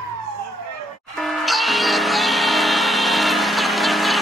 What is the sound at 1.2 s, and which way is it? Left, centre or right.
Music, centre.